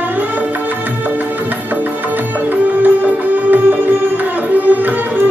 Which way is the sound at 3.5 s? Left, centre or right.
Right.